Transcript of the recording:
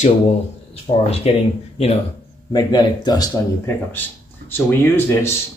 Steel wool as far as getting, you know, magnetic dust on your pickups. So we use this.